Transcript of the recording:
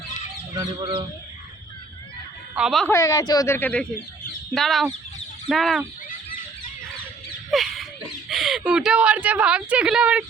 দাঁড়িয়ে পড়ো। অবাক হয়ে গেছে ওদেরকে দেখে। দাঁড়াও দাঁড়াও, উঠে পড়ছে, ভাবছে এগুলো আবার।